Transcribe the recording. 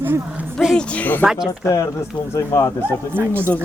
Просто характерництвом займатися. Тоді йому.